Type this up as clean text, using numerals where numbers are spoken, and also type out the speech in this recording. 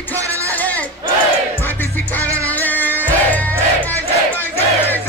Cara na lei, mata esse cara na lei. Mais, mais, mais.